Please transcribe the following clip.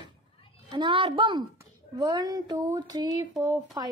अनार बम 1 2 3 4 5।